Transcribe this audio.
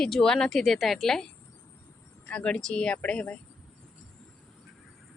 જોવા નથી દેતા એટલે આગળ જઈએ આપણે હવે.